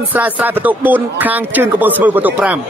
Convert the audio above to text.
ស្រែស្រែបន្ទុក4ខាងជើងកំពង់ស្ពឺបន្ទុក5។